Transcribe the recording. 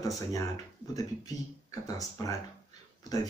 Ta sanhadu, bu ta pipi ka ta spradu, bu ta.